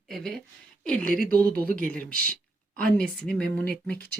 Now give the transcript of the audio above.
Eve elleri dolu dolu gelirmiş. Annesini memnun etmek için.